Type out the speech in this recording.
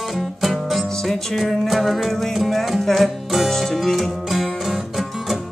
Since you never really meant that much to me.